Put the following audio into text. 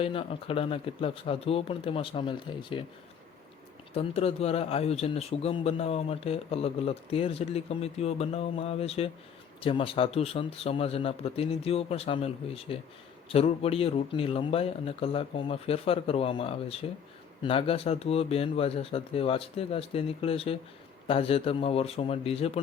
અખાડાના કેટલાક સાધુઓ પણ તેમાં સામેલ થાય છે. તંત્ર દ્વારા આયોજનને સુગમ બનાવવા માટે અલગ અલગ 13 જેટલી કમિટીઓ બનાવવામાં આવે છે, જેમાં સાધુ સંત સમાજના પ્રતિનિધિઓ પણ સામેલ હોય છે. જરૂર પડ્યે રૂટની લંબાઈ અને કલાકોમાં ફેરફાર કરવામાં આવે છે. નાગા સાધુઓ બેન્ડ વાજા સાથે વાજતે ગાજતે નીકળે છે. તાજેતરમાં વર્ષોમાં ડીજે પણ.